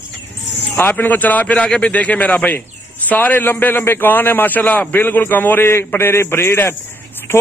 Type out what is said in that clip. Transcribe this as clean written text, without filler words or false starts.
आप इनको चला फिरा के भी देखें मेरा भाई, सारे लंबे लंबे कान है माशाल्लाह, बिल्कुल कमोरी पटेरी ब्रीड है।